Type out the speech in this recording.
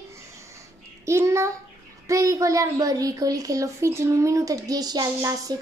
In Pericoli arboricoli, che l'ho finito in 1 minuto e 10 alla seconda.